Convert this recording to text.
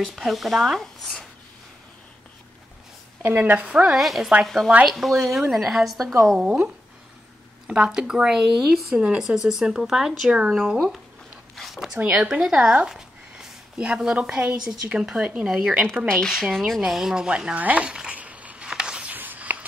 Polka dots. And then the front is like the light blue, and then it has the gold. About the grace, and then it says a simplified journal. So when you open it up, you have a little page that you can put, you know, your information, your name or whatnot.